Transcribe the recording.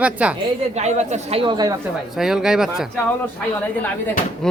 বাচ্চা। এই যে গাই বাচ্চা, সাইওয়াল গাই বাচ্চা ভাই। সাইওয়াল গাই বাচ্চা। বাচ্চা হলো সাইওয়াল, এই যে নাভি দেখেন।